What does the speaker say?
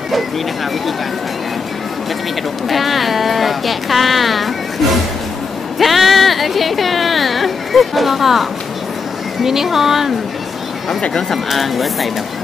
นี่นะคะวิธีการใส่นะก็จะมีกระดุมแตก ค่ะแกะค่ะ ค่ะ โอเคค่ะ แล้วก็ ยูนิคอร์น ต้องใส่เครื่องสำอางหรือว่าใส่แบบ